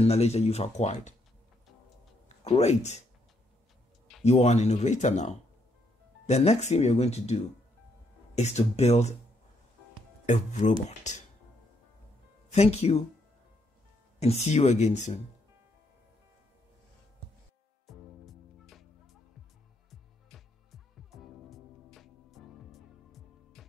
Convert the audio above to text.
Knowledge that you've acquired. Great. You are an innovator now. The next thing we are going to do is to build a robot. Thank you and see you again soon.